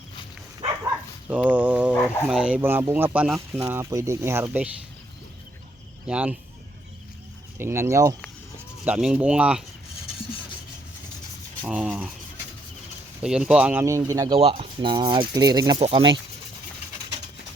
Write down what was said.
So may mga bunga pa na pwedeng i-harvest. Yan. Tingnan nyo. Daming bunga. Oh. So yun po ang aming ginagawa. Nag-clearing na po kami.